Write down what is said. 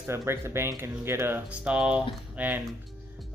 To break the bank and get a stall and.